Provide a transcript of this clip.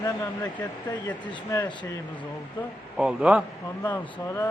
Memlekette yetişme şeyimiz oldu. Oldu. Ondan sonra.